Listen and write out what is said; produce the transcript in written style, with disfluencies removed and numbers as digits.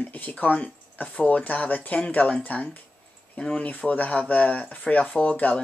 If you can't afford to have a 10-gallon tank, you can only afford to have a 3 or 4 gallon.